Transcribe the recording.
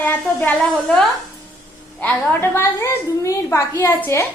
এত বেলা হলো, 11টা বাজে 2 মিনিট বাকি আছে।